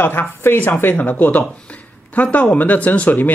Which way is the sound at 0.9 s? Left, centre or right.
Left.